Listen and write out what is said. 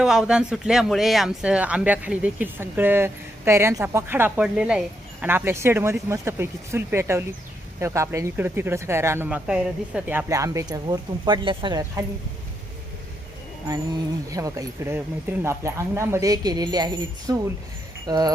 वावदान सुटल्यामुळे आमचं आंब्याखाली देखील सगळं कैऱ्यांचा पखाडा पडलेला आहे आणि आपल्या शेडमध्येच मस्तपैकी चूल पेटवली. तेव्हा का आपल्या इकडं तिकडं सगळ्या रानूमा कैऱ्या दिसत आहे आपल्या आंब्याच्या वरतून पडल्या सगळ्या खाली. आणि हे बघा इकडं मैत्रीण आपल्या अंगणामध्ये केलेली आहे चूल.